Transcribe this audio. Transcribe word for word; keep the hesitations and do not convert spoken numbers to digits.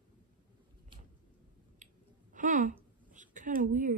Huh. It's kind of weird.